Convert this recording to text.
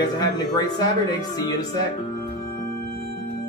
Guys are having a great Saturday. See you in a sec.